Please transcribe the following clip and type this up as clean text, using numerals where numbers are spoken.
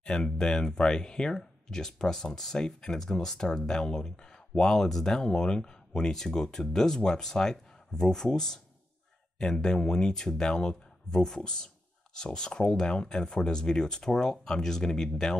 And then right here, just press on save and it's gonna start downloading. While it's downloading, we need to go to this website, Rufus, and then we need to download Rufus. So scroll down, and for this video tutorial, I'm just gonna be